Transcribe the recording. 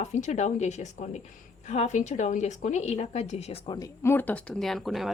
Half inch down చేసేసుకోండి. Half inch down చేసుకొని ఇలా కట్ చేసేసుకోండి. ముడత వస్తుంది అనుకునే వాళ్ళు.